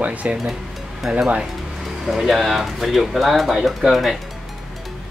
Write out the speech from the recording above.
Bạn xem đây, hai lá bài. Rồi bây giờ mình dùng cái lá bài Joker này.